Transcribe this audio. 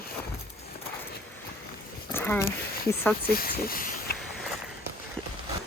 잘 있었을지.